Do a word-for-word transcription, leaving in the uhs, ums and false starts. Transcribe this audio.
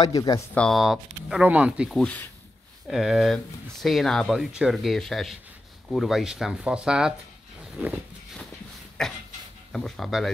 Adjuk ezt a romantikus, szénába ücsörgéses kurva Isten faszát. De most már bele.